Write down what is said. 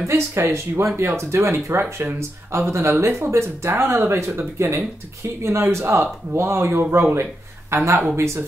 In this case, you won't be able to do any corrections other than a little bit of down elevator at the beginning to keep your nose up while you're rolling, and that will be